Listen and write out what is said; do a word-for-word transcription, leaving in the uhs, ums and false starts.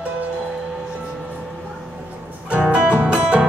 (no speech)